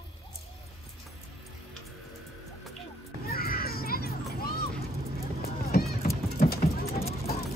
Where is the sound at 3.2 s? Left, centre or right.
Left.